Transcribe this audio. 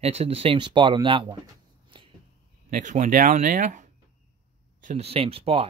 And it's in the same spot on that one. Next one down there, it's in the same spot.